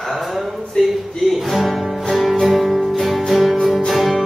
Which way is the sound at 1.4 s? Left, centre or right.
Centre.